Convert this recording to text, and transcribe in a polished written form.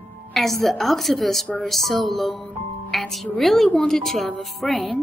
As the octopus was so alone and he really wanted to have a friend,